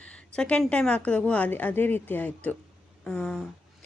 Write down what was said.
Second time ಹಾಕಿದಾಗೂ ಅದೇ ರೀತಿ ಆಯಿತು.